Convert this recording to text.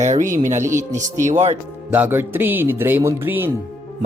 Curry minaliit ni Stewart. Dagger 3 ni Draymond Green.